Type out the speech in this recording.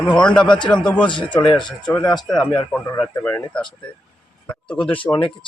আমি হর্নটা পাচ্ছিলাম, তবুও সে চলে আসে। চলে আসতে আমি আর কন্ট্রোল রাখতে পারিনি। তার সাথে প্রত্যক্ষদর্শী অনেক।